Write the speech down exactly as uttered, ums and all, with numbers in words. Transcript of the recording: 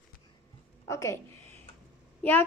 Okej. Jak